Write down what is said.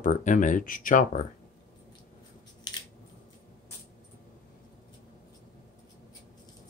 Image Chopper.